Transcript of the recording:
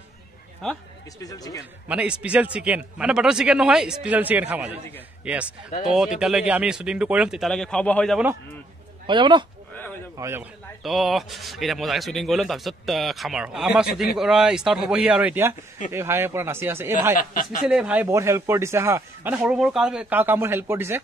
হা, মানে special chicken, মানে butter chicken নহয়, স্পেচিয়েল চিকেন খাম আজি। য়েছ, তো তেতিয়ালৈকে আমি শ্বুটিংটো কৰি ল'ম, তেতিয়ালৈকে খোৱা বোৱা হৈ যাব ন? হৈ যাব ন? হৈ যাব। তো এতিয়া মজাকৈ শ্বুটিং কৰি ল'ম, তাৰপিছত খাম আৰু। আমাৰ শ্বুটিং কৰা ষ্টাৰ্ট হ'বহি আৰু এতিয়া। এই ভাই পূৰা নাচি আছে। এই ভাই স্পেচিয়েলি, এই ভাই বহুত হেল্প কৰি দিছে হা, মানে সৰু সৰু কামবোৰ হেল্প কৰি দিছে।